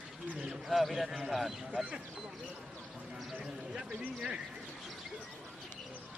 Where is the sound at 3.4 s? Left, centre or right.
Centre.